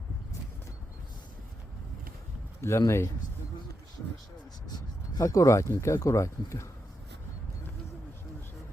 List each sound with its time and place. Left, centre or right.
2.6 s speech: left
4.7 s speech: left